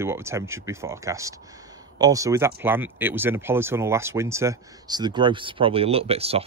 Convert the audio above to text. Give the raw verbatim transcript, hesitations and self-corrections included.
What the temperature would be forecast. Also, with that plant, it was in a polytunnel last winter, so the growth's probably a little bit soft.